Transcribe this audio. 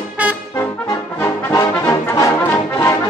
(no speech)